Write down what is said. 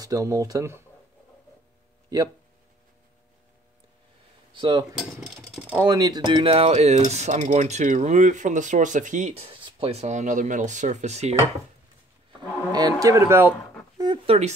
Still molten. Yep. So, all I need to do now is I'm going to remove it from the source of heat, just place it on another metal surface here, and give it about 30